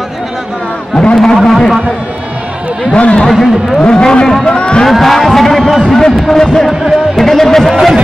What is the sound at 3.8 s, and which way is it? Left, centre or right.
Speech, centre.